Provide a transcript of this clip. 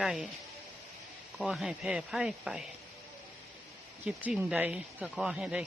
ล้ๆ ขอให้แพ้ภัยไป คิดสิ่งใดก็ขอให้ได้